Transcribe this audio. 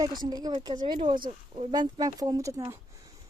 Érkezünk a következő videóhoz, hogy bent meg fogom mutatni a